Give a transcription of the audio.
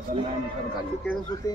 कैसे सोते?